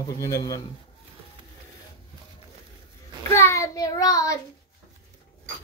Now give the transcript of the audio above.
Put me them, man. Cry me run.